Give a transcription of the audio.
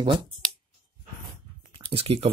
एक बार इसकी।